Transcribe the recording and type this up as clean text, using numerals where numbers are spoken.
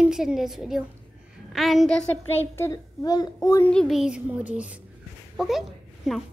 In this video, and the subtitle will only be emojis. Okay, now.